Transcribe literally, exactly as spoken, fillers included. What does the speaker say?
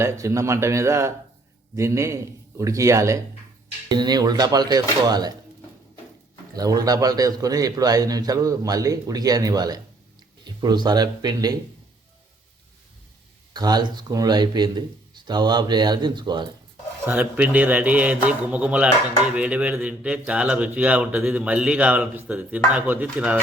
చిన్న మంట మీద దీన్ని ఉడికియాలి. దీన్ని ఉల్టా పల్టా వేసుకోవాలి. ఇలా ఉల్టా పల్టా వేసుకొని ఇప్పుడు ఐదు నిమిషాలు మళ్ళీ ఉడికియనివ్వాలి. ఇప్పుడు సరపిండి కాల్చుకున్నాడు అయిపోయింది. స్టవ్ ఆఫ్ చేయాలి, దించుకోవాలి. సరపిండి రెడీ అయింది. గుమగుమలాడుతుంది. వేడి వేడి తింటే చాలా రుచిగా ఉంటుంది. ఇది మళ్ళీ కావాలనిపిస్తుంది. తిన్నా కొద్దీ తినాలి.